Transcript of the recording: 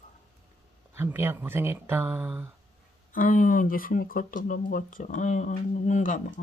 한비야 고생했다. 아유, 이제 숨이 거떡 넘어갔죠. 아유, 눈 감아.